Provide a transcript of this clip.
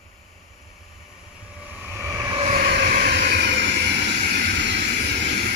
(no speech)